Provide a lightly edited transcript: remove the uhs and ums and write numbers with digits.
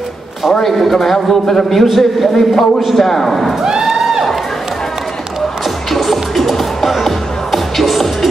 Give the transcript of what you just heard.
All right, we're going to have a little bit of music and a pose down.